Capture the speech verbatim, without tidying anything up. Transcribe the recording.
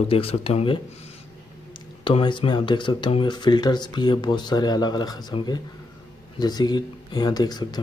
देख सकते होंगे। तो मैं इसमें आप देख सकते होंगे फ़िल्टर्स भी है बहुत सारे अलग अलग किस्म के, जैसे कि यहाँ देख सकते।